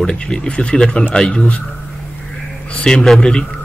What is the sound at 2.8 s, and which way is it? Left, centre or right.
Speech, centre.